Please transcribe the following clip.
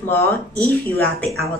More if you are take our